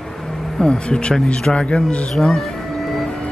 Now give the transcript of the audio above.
Oh, a few Chinese dragons as well.